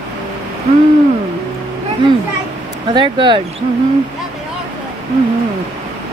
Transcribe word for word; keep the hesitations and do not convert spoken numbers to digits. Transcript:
Mmm. Mm. Oh, they're good. Mm-hmm. Yeah, they are good. Mm-hmm.